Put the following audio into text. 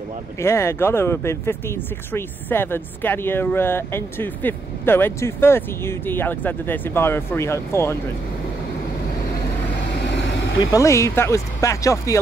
Yeah, gotta have been 15637 Scania N250, no, N230 UD Alexander Ness Enviro 400. We believe that was the batch off the